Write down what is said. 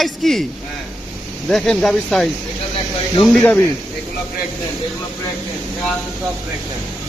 Size কি? হ্যাঁ। দেখেন গাভীর সাইজ, মুন্ডি গাভী। এগুলো প্রেগনেন্ট, এগুলো প্রেগনেন্ট, যা আছে সব প্রেগনেন্ট।